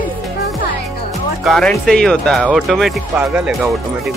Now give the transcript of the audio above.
Current से ही होता है, ऑटोमेटिक। पागल है का ऑटोमेटिक।